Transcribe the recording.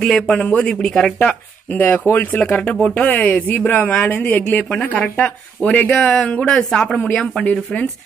லே பண்ணும்போது இப்படி கரெக்டாக இந்த ஹோல்ஸில் கரெக்டாக போட்டு ஜீப்ரா மேலேருந்து எக் லே பண்ணால் கரெக்டாக ஒரு எக்கை கூட சாப்பிட முடியாமல் பண்ணிடும் ஃப்ரெண்ட்ஸ்.